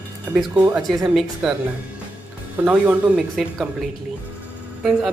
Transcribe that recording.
अब इसको अच्छे से मिक्स करना है। So now you want to mix it completely. Friends, अब।